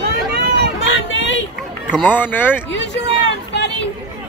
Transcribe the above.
Come on, Nate. Come on, Nate. Use your arms, buddy.